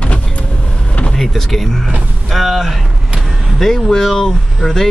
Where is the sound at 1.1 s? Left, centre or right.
Centre.